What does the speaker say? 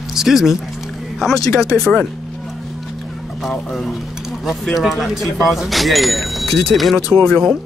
Excuse me, how much do you guys pay for rent? About roughly around like 2,000. Yeah. Could you take me on a tour of your home?